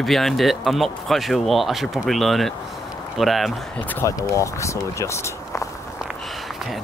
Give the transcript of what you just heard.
Behind it, I'm not quite sure what, I should probably learn it, but it's quite the walk, so we're just getting